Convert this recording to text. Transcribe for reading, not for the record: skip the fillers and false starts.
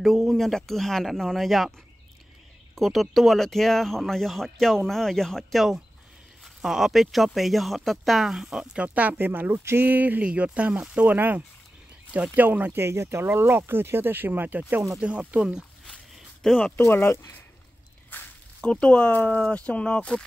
Đu nhân đặc cứ hà đã nó này dạ cô tôi tua là thế họ nói do họ châu nó do họ châu ở bên cho bé do họ ta ta cho ta bé mà lúc chi lì vô ta mà tua nó cho châu nó chỉ cho lo lo cứ theo thế mà cho châu nó tới họ tuần tới họ tua lại cô tua xong nó cô.